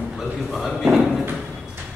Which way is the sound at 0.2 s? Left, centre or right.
Centre.